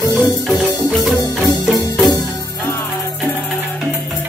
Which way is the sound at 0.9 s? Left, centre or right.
Centre.